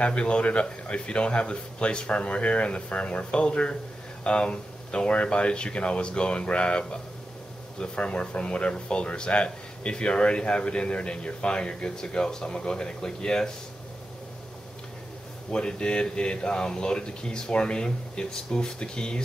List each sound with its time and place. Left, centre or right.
0.0 s speech: left
15.5 s speech: left